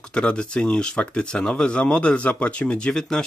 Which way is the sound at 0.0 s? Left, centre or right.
Centre.